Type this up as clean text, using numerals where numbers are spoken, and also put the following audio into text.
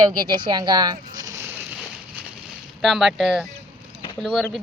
शेवग्याच्या शेंगा, टमाटर, फुलवर बी.